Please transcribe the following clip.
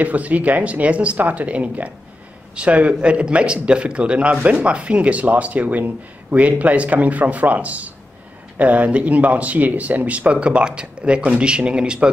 For 3 games, and he hasn't started any game. So it makes it difficult. And I burnt my fingers last year when we had players coming from France in the inbound series, and we spoke about their conditioning and we spoke.